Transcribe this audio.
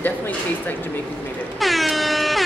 Definitely tastes like Jamaicans made it.